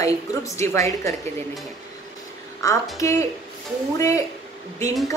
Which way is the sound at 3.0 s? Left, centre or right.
Centre.